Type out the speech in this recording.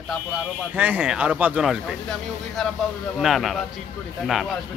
তারপর আরো পাঁচজন। হ্যাঁ হ্যাঁ, আরো পাঁচজন আসবে। যদি আমি ওকে খারাপ ভাবে ব্যবহার না না না, ট্রিট করি, না।